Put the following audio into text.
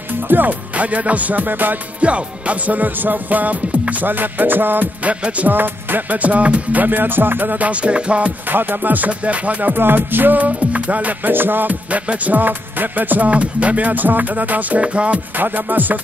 Yo, and you know some bad. Yo, absolute so firm. So let me talk, let me talk, let me talk. When me a talk, then I don't get calm. All the massive dep on the block. Yo, now let me talk, let me talk, let me talk. When me a talk, then I don't get calm. All the massive.